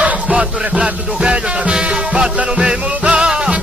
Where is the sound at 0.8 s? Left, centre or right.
Right.